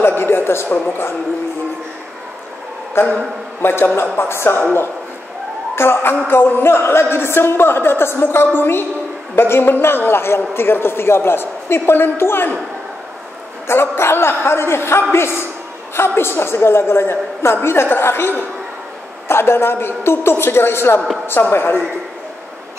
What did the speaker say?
Lagi di atas permukaan bumi ini. Kan macam nak paksa Allah. Kalau engkau nak lagi disembah di atas muka bumi, bagi menanglah yang 313. Ini penentuan. Kalau kalah hari ini habis, habislah segala-galanya. Nabi dah terakhir. Tak ada Nabi. Tutup sejarah Islam sampai hari itu.